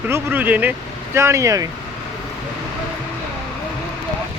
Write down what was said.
રૂબરૂ જઈને જાણી આવી.